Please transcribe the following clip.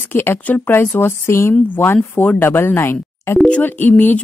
इसकी actual price was same 1499। Actual image.